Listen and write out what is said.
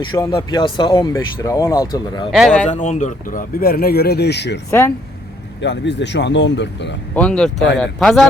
Şu anda piyasa 15 lira, 16 lira, Evet. bazen 14 lira. Biberine göre değişiyor. Sen? Yani biz de şu anda 14 lira. 14 TL. Aynen. Pazar.